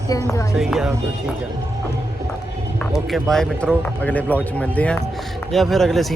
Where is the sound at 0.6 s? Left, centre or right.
Centre.